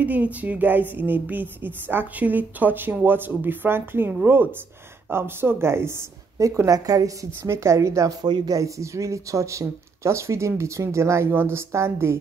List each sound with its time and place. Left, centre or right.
0.0 s a woman's voice: centre; by 7.1 s right
7.4 s speech: right